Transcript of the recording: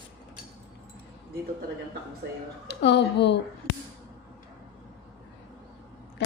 Dito talagang takbo sa'yo. Opo.